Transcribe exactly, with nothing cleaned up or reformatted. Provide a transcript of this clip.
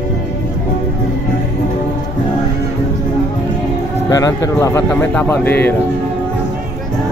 Esperando pelo levantamento da bandeira.